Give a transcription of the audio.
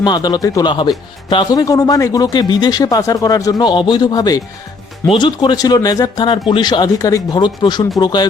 আদালতে তোলা হবে। প্রাথমিক অনুমান, এগুলোকে বিদেশে পাচার করার জন্য অবৈধভাবে মজুত করেছিল ন্যাজাট থানার পুলিশ আধিকারিক ভরত প্রসূন পুরকায়স্থ।